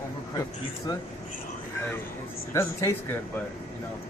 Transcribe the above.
Overpriced pizza. Hey, it doesn't taste good, but you know.